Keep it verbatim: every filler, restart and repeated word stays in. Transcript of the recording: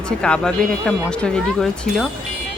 কাবাবের একটা মশলা রেডি করেছিল।